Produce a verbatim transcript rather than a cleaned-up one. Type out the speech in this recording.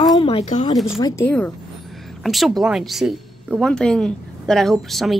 Oh my god, it was right there. I'm so blind. See, the one thing that I hope some of